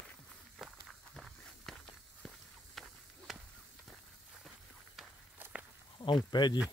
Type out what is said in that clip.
Olha um pé de